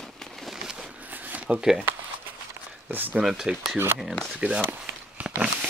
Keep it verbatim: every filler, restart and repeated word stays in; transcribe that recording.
Okay. This is gonna take two hands to get out.